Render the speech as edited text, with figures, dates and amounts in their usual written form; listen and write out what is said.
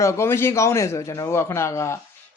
တော့ commission ကောင်းတယ်ဆိုတော့ကျွန်တော်တို့ကခုနက